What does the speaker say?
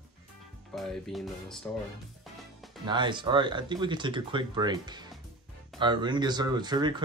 By being a star. Nice. All right, I think we could take a quick break. All right, we're gonna get started with trivia.